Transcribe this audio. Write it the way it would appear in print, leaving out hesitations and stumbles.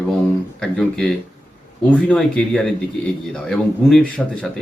এবং একজনকে অভিনয় কেরিয়ারের দিকে এগিয়ে দেওয়া এবং গুণের সাথে সাথে।